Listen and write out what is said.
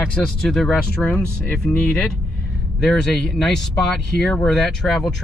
Access to the restrooms if needed. There's a nice spot here where that travel